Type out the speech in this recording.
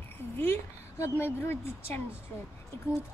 Wie gaat mijn broer die challenge doen? Ik moet.